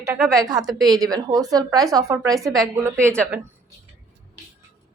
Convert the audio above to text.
টাকা ব্যাগ হাতে পেয়ে দেবেন। Wholesale price, offer প্রাইসে ব্যাগগুলো পেয়ে যাবেন।